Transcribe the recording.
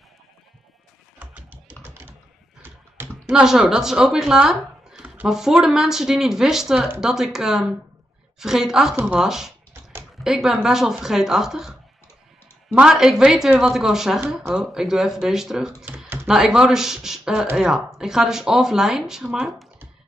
Nou zo, dat is ook weer klaar. Maar voor de mensen die niet wisten dat ik vergeetachtig was. Ik ben best wel vergeetachtig. Maar ik weet weer wat ik wou zeggen. Oh, ik doe even deze terug. Nou, ik wou dus, ja, ik ga dus offline, zeg maar.